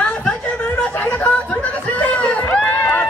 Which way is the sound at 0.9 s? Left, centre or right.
Left.